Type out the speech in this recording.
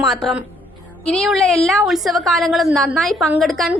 മാത്രം. ഇനിയുള്ള എല്ലാ ഉത്സവകാലങ്ങളും നന്നായി പങ്കെടുക്കാൻ.